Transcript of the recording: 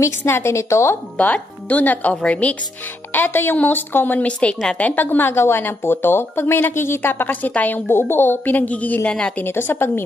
Mix natin ito, but do not overmix. Ito yung most common mistake natin pag gumagawa ng puto. Pag may nakikita pa kasi tayong buo-buo, pinanggigilan natin ito sa pagmimix.